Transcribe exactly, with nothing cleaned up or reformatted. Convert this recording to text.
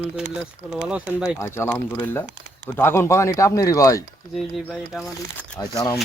আলহামদুলিল্লাহ, ভালো ভালো আছেন ভাই? আচ্ছা, আলহামদুলিল্লাহ। তো ড্রাগন বাগান এটা আপনারই ভাই? জি জি ভাই, এটা আমারই। আচ্ছা, আলহামদুলিল্লাহ।